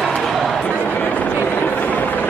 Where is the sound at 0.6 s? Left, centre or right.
Left.